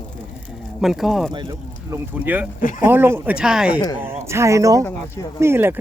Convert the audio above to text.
มันก็ ไม่ลงทุนเยอะ อ๋อลงเออใช่ ใช่เนาะนี่แหละ